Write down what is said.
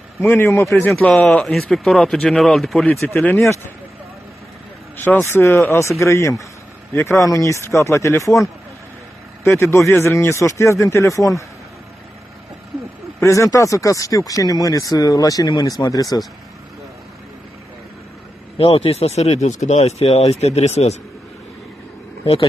Mâine eu mă prezint la Inspectoratul General de Poliție Telenești și am să grăim. Ecranul ne-i stricat la telefon, toate dovezile ne s-o șters din telefon. Prezentați-vă ca să știu cu cine mâine, la cine mâine să mă adresez. Ia uite, ăsta se râde, zic că da, asta te adresez. Ia ca.